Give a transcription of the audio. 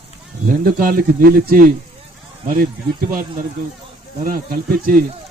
రెండు కార్లకి నీళ్ళిచ్చి మరి గిట్టుబాటు ధర కల్పించి.